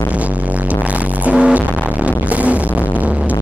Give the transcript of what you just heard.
(no speech)